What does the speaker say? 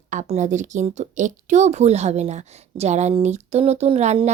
আপনাদের কিন্তু একটুও ভুল হবে না। যারা নিত্য নতুন রান্না।